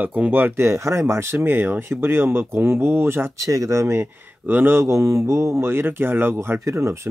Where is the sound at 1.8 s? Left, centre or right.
Right.